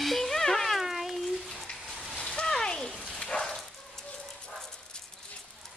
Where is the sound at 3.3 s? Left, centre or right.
Centre.